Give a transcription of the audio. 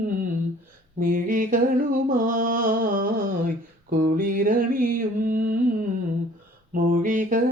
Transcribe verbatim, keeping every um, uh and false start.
മിഴികളുമായി കുളിരണിയും മൊഴികൾ.